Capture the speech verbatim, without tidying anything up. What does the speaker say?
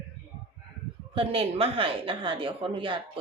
เพิ่นเน้นมาให้นะคะ เดี๋ยวขออนุญาตเปิด